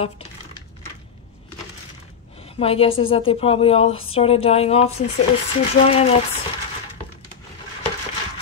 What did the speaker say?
Left. My guess is that they probably all started dying off since it was too dry, and that's